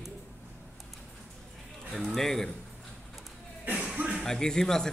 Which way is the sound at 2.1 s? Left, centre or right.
Centre.